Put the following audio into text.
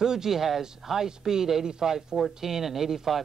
Fuji has high speed 8514 and 85.